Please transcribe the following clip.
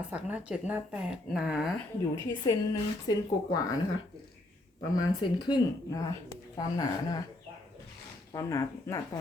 สักหน้า7หน้า8หนาอยู่ที่เซนหนึ่งเซนกว่าๆนะคะ ประมาณเซนครึ่งนะคะ ความหนานะคะ ความหนาหน้าตอน